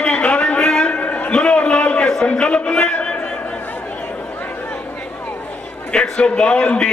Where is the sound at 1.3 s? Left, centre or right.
Left.